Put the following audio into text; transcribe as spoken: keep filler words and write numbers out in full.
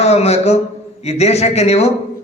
ಬೇಕು ಈ ದೇಶಕ್ಕೆ ನೀವು.